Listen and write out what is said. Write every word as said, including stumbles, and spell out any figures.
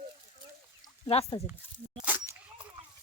রাস্তা ছিল।